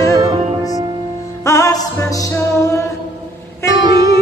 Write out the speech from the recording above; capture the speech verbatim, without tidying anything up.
Are special.